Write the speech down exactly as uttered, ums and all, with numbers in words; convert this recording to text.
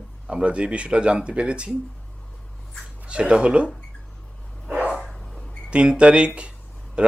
আমরা যে বিষয়টা জানতে পেরেছি সেটা হলো তিন তারিখ।